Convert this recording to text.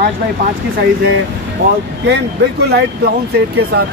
5 by 5 की size है और प्लेन बिल्कुल light brown shade के साथ।